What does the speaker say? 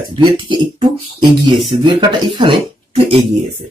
দুইয়ের থেকে একটু এগিয়ে এসেছে, দুইয়ের কাঁটা এখানে একটু এগিয়ে এসেছে।